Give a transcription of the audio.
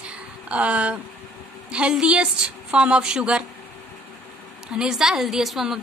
healthiest form of sugar. Honey is the healthiest form of